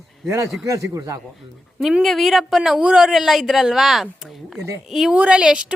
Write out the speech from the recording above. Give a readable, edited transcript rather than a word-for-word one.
ಏನೋ ಸಿಕ್ಕರೆ ಸಿಕ್ಕರು ಸಾಕು. ನಿಮ್ಗೆ ವೀರಪ್ಪನ ಊರವರೆಲ್ಲ ಇದ್ರಲ್ವಾ? ಎಲ್ಲಿ? ಈ ಊರಲ್ಲಿ ಎಷ್ಟು?